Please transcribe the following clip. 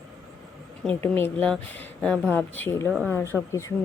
একটু মেঘলা ভাব ছিল আর সব কিছু।